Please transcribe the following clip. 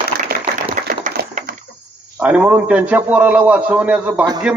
आणि म्हणून त्यांच्या पोराला वाचवण्याचं भाग्य.